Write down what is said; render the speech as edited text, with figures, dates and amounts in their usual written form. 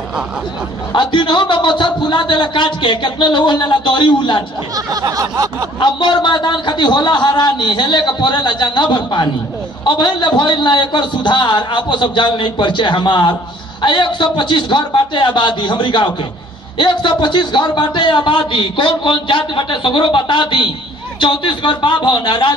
आ दिनों में मच्छर फुला देला काट के, कितने लोग लेला दरी उलाट के। अब मोर मैदान खातिर होला हरानी, हेले के पड़ेला जंगा भर पानी। अब ले भइल ना एकर सुधार, आपो सब जान नहीं परिचय हमार। आ 125 घर बाटे आबादी हमरी गांव के, 125 घर बाटे आबादी, कौन कौन जात बाटे सगरो बता दी। 34 घर बाभन।